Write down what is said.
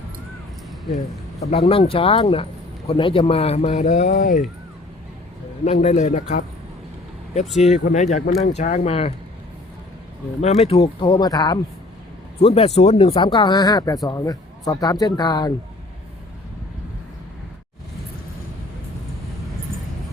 เนี่ยกำลังนั่งช้างนะคนไหนจะมามาเลย นั่งได้เลยนะครับ FC คนไหนอยากมานั่งช้างมา มาไม่ถูกโทรมาถาม 0801395582 นะ สอบถามเส้นทาง